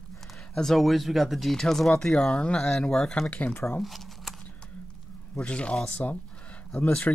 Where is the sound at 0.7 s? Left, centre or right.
Centre.